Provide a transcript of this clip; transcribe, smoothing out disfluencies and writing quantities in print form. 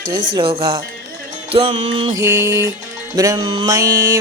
Shloka. Tvam hi.